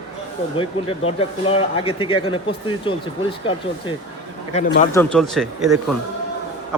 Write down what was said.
তো বৈকুণ্ঠের দরজা খোলার আগে থেকে এখানে প্রস্তুতি চলছে, পরিষ্কার চলছে, এখানে মার্জন চলছে। এ দেখুন।